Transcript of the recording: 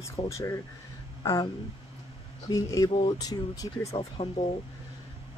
Culture, being able to keep yourself humble.